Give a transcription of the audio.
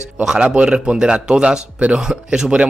Ojalá poder responder a todas, pero eso podríamos